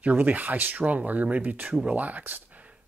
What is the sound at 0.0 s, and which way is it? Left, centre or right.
Speech, right.